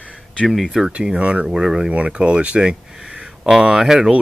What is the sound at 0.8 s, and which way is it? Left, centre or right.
Speech, right.